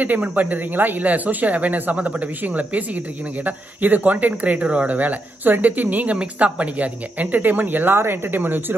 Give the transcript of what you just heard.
Entertainment பண்றீங்களா இல்ல social awareness சம்பந்தப்பட்ட விஷயங்களை பேசிக்கிட்டு இருக்கீங்கன்னு கேட்டா இது கண்டென்ட் கிரியேட்டரோட வேலை. ஸோ ரெண்டுத்தையும் நீங்க மிக்ஸ் அப் பண்ணிக்காதீங்க. என்டர்டைன்மெண்ட் எல்லாரும் என்டர்டைன்மெண்ட் வச்சு.